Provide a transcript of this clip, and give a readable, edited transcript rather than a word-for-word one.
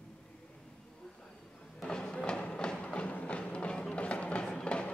(no speech)